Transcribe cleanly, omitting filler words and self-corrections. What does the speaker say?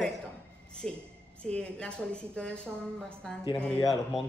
Correcto, sí, las solicitudes son bastante. ¿Tienes una idea de los montos?